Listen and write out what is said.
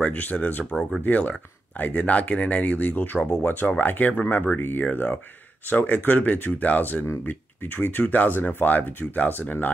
Registered as a broker-dealer. I did not get in any legal trouble whatsoever. I can't remember the year, though. So it could have been 2000, between 2005 and 2009.